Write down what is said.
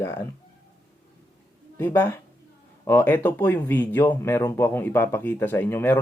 'Di ba? O, eto po yung video. Meron po akong ipapakita sa inyo. Meron.